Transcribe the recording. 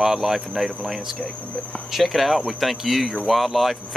Wildlife and native landscaping. But check it out. We thank you, your wildlife and